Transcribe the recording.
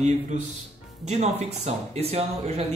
Livros de não ficção. Esse ano eu já li